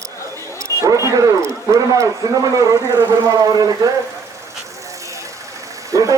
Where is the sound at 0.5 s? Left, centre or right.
Right.